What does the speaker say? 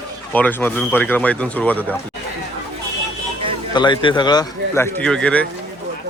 फॉरेस्टमधून परिक्रमा इथून सुरुवात होते आपली. चला, इथे सगळं प्लॅस्टिक वगैरे.